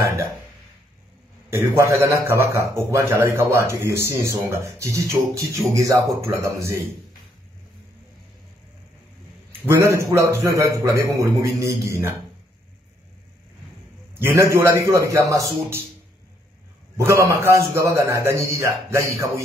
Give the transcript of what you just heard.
Ebikwatagana Kabaka okuba nti alabika bw'atyo, eyo si nsonga. Kiki kikyogezaako tulaga muzeeyi? Gwe nga tetulabye tukulabyeko ng'oli mu biniigiina yonna gy'olabika, olabikira mu masuuti, bwe gaba makanzu gaba gano aganyirira gayiika.